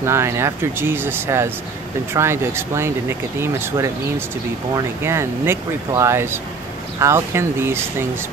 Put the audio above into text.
9, after Jesus has been trying to explain to Nicodemus what it means to be born again, Nick replies, "How can these things